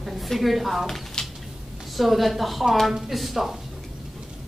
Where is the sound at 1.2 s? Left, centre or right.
Centre.